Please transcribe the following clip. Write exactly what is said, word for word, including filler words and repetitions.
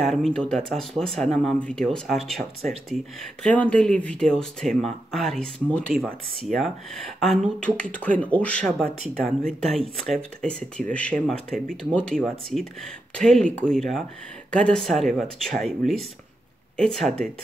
არ მინდოდა წასვლა, სანამ ამ ვიდეოს არ ჩავწერდი. დღევანდელი ვიდეოს თემა არის მოტივაცია. ანუ თუ კი თქვენ ორშაბათიდანვე დაიწყებთ ესეთივე შემართებით, მოტივაციით, მთელი კვირა გადასარევად ჩაივლის. ეცადეთ.